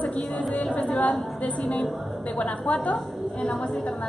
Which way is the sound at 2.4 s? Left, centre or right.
Left.